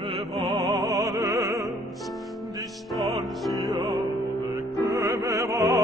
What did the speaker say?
Me vales, distancia, de qué me.